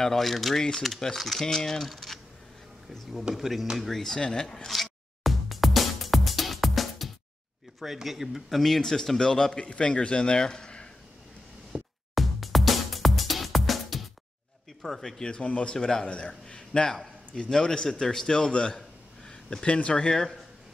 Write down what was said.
Out all your grease as best you can, because you will be putting new grease in it. Be afraid to get your immune system built up, get your fingers in there. That'd be perfect, you just want most of it out of there. Now, you notice that there's still the pins are here.